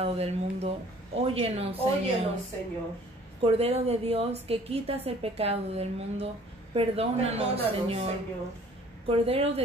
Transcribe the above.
Del mundo, óyenos, Señor. Óyenos, Señor. Cordero de Dios, que quitas el pecado del mundo, perdónanos, Señor. Cordero de